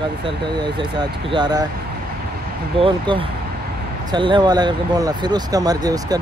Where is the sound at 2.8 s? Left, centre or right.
Centre.